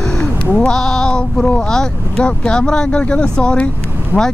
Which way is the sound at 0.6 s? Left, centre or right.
Centre.